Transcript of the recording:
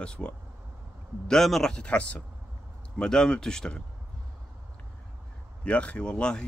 أسوأ، دائما راح تتحسن ما دام بتشتغل. يا أخي والله.